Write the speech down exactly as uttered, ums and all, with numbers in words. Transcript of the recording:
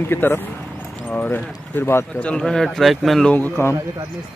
की तरफ और फिर बात चल रहा है ट्रैकमैन लोगों का काम।